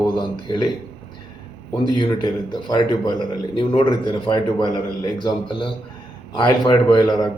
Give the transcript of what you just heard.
ಅಂತ ಹೇಳಿ ಒಂದು ಯೂನಿಟ್ ಇರುತ್ತೆ ಫೈರ್ ಟ್ಯೂಬ್ ಬಾಯ್ಲರಲ್ಲಿ. ನೀವು ನೋಡಿರ್ತೀರ fire tube ಬಾಯ್ಲರಲ್ಲಿ, example oil fired boiler.